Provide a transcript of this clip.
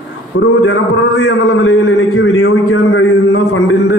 ഒരു ജനപ്രതിനിധി എന്നുള്ള നിലയിൽ എനിക്ക് വിനിയോഗിക്കാൻ കഴിയുന്ന ഫണ്ടിന്റെ